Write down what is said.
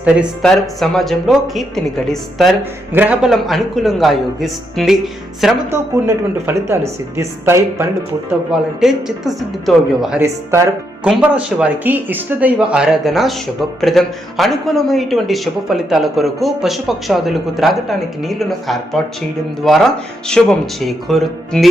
విస్తరిస్తారు. సమాజంలో కీర్తిని గడిస్తారు. గ్రహబలం అనుకూలంగా యోగిస్తుంది. శ్రమతో కూడినటువంటి ఫలితాలు సిద్ధిస్తాయి. పనులు పూర్తవ్వాలంటే చిత్తశుద్ధితో వ్యవహరిస్తారు. కుంభరాశి వారికి ఇష్టదైవ ఆరాధన శుభప్రదం. అనుకూలమైనటువంటి శుభ ఫలితాల కొరకు పశుపక్షాదులకు త్రాగటానికి నీళ్లను ఏర్పాటు చేయడం ద్వారా శుభం చేకూరుతుంది.